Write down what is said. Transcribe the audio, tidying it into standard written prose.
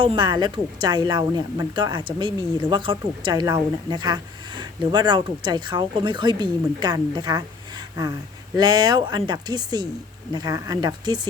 มาแล้วถูกใจเราเนี่ยมันก็อาจจะไม่มีหรือว่าเขาถูกใจเราเนี่ยนะคะ หรือว่าเราถูกใจเขาก็ไม่ค่อยมีเหมือนกันนะคะ แล้วอันดับที่4นะคะอันดับที่